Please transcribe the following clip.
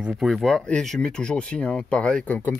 Vous pouvez voir, et je mets toujours aussi, hein, pareil, comme